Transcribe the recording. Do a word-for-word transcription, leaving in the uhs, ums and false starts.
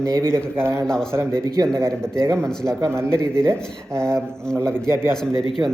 നേവിയിലൊക്കെ കയറാനുള്ള അവസരം ലഭിക്കും എന്ന കാര്യം പ്രത്യേകം മനസ്സിലാക്കുക. നല്ല രീതിയിൽ ഉള്ള വിദ്യാഭ്യാസം ലഭിക്കും.